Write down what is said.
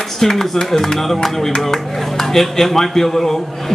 Next tune is another one that we wrote. It might be a little